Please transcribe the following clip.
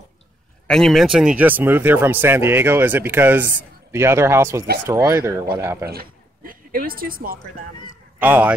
And you mentioned you just moved here from San Diego. Is it because the other house was destroyed or what happened? It was too small for them. Oh, I